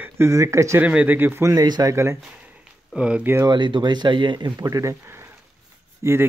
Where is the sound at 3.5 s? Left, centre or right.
Right.